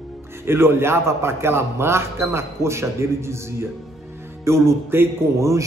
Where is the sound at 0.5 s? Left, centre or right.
Right.